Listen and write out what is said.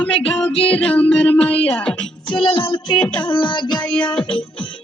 আমি গাঁও গ্রামের মাইয়া, চুলে লাল ফিতা লাগাইয়া।